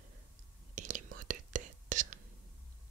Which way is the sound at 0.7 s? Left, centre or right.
Right.